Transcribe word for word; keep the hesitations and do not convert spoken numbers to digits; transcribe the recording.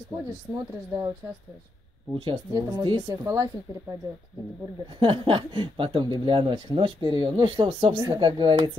Ходишь, смотришь, да, участвуешь. Где-то, может Поучаствовал здесь. быть, тебе фалафель перепадет, где-то бургер. Потом Библионочь ночь перевел. Ну, что, собственно, как говорится.